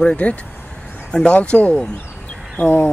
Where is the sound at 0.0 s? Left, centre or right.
Centre.